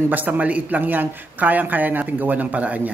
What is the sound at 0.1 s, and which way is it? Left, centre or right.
Speech, right.